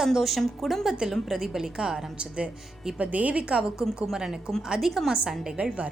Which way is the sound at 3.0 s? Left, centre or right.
Right.